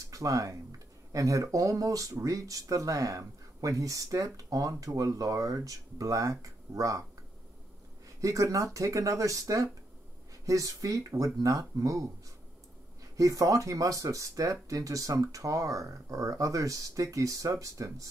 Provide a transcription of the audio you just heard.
Climbed and had almost reached the lamb when he stepped onto a large black rock. He could not take another step. His feet would not move. He thought he must have stepped into some tar or other sticky substance.